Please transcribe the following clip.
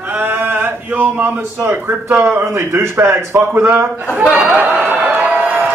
Your mum is so crypto, only douchebags fuck with her.